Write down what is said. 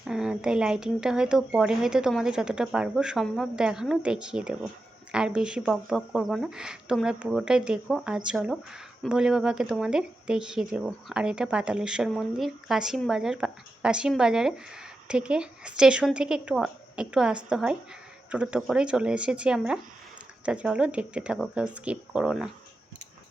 তাই লাইটিংটা হয়তো পরে হয়তো তোমাদের যতটা পারবো সম্ভব দেখানো দেখিয়ে দেবো, আর বেশি বক বক করবো না, তোমরা পুরোটাই দেখো। আর চলো ভোলে বাবাকে তোমাদের দেখিয়ে দেবো। আর এটা পাতালেশ্বর মন্দির, কাশিম বাজারে থেকে স্টেশন থেকে একটু একটু আসতে হয়, টোটোতে করেই চলে এসেছি আমরা। তা চলো দেখতে থাকো, কেউ স্কিপ করো না।